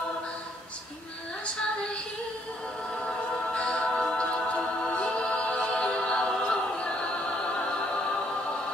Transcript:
Si me das a elegir entre tú y la gloria.